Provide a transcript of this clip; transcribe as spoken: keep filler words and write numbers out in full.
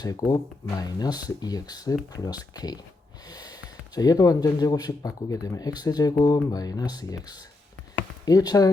제곱 마이너스 이엑스 플러스 k. 자, 얘도 완전 제곱식 바꾸게 되면 x제곱 마이너스 이엑스. 일 차.